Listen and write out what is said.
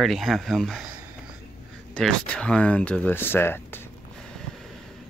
Already have him. There's tons of this set.